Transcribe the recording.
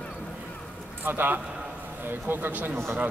また、降格したにもかかわらず。